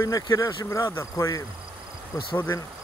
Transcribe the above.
I neki režim rada koji gospodin